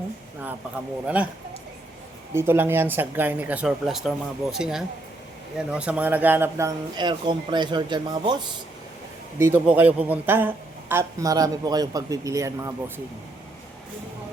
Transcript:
Napakamura na. Dito lang yan sa Garnica Surplus Store, mga bossing, ha. Yan oh, sa mga naghanap ng air compressor dyan, mga boss. Dito po kayo pumunta at marami po kayong pagpipilian, mga bossing.